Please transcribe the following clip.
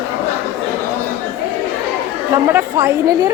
നമ്മുടെ final year.